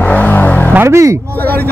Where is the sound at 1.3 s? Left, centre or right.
Left.